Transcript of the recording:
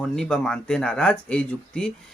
হননি বা মানতে নারাজ এই যুক্তি।